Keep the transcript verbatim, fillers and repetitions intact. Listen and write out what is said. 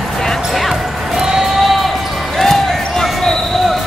Yeah.